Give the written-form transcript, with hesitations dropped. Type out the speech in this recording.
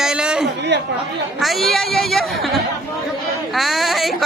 เลย ไอ้ยะยะยะ ไอ้